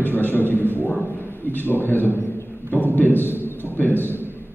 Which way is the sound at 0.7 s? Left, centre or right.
Left.